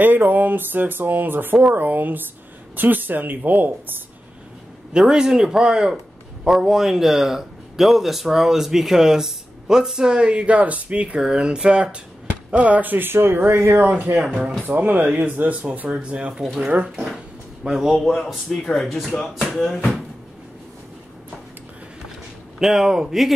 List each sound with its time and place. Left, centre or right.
0.0 s speech: right
4.9 s a man's voice: centre; by 13.8 s right
13.8 s speech: right
15.9 s speech: right
16.8 s a man's voice: centre
18.0 s speech: centre
22.6 s a man's voice: centre